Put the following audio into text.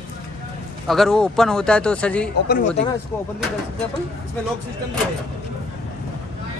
अगर वो ओपन होता है तो सर जी ओपन होता है ना, इसको ओपन भी कर सकते हैं अपन। इसमें लॉक सिस्टम भी है।